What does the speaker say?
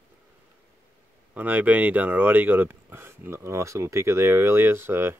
I know Beanie done alright, he got a nice little picker there earlier, so.